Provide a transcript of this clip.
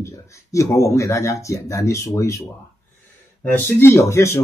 质。一会儿我们给大家简单的说一说啊。实际有些时候。